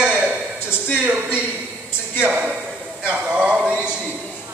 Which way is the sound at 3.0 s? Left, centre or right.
Centre.